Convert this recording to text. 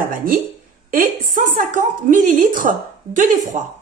La vanille et 150 ml de lait froid.